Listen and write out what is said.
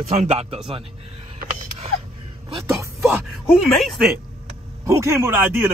Tongue doctor, son. What the fuck? Who makes it? Who came up with the idea to